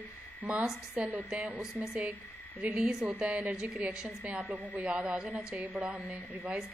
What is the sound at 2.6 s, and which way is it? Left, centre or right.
A woman's voice, right.